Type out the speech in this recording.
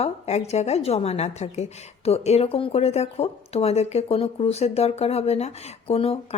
এক জায়গায় জমা না থাকে। তো এরকম করে দেখো, তোমাদেরকে কোনো ক্রুশের দরকার হবে না, কোনো।